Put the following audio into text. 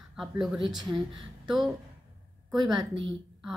आप लोग रिच हैं, तो कोई बात नहीं।